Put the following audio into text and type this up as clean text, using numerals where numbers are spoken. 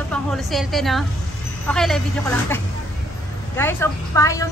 Pang wholesale, te, no? Okay, live video ko lang, te. Guys, ang payong.